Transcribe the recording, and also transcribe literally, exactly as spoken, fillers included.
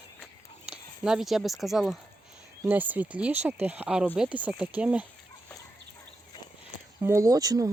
Навіть я би сказала, не світлішати, а робитися такими молочного.